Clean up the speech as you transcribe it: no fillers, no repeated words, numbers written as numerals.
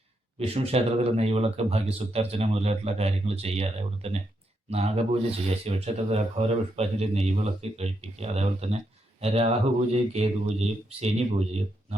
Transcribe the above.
വിഷ്ണു ക്ഷേത്രത്തിൽ നെയ്വിളക്ക്, ഭാഗ്യസുക്താർച്ചന മുതലായിട്ടുള്ള കാര്യങ്ങൾ ചെയ്യുക. അതേപോലെ തന്നെ നാഗപൂജ ചെയ്യുക. ശിവക്ഷേത്രത്തിൽ അഘോര പുഷ്പാഞ്ജലി, നെയ്വിളക്ക് കഴിപ്പിക്കുക. അതേപോലെ തന്നെ രാഹുപൂജയും കേതുപൂജയും ശനി പൂജയും.